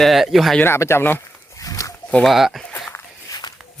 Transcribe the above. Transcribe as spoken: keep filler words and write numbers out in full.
แต่อยู่หาอยู่หน้าประจำเนาะ เพราะว่า